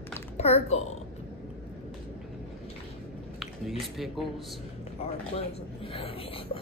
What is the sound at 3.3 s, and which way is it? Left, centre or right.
Speech, centre.